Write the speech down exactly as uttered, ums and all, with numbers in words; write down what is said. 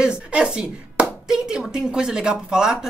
É assim, tem, tem, tem coisa legal pra falar, tá?